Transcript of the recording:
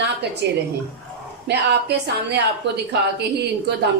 ना कच्चे रहें। मैं आपके सामने आपको दिखा के ही इनको दम।